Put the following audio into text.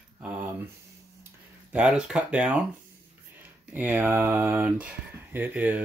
That is cut down, and it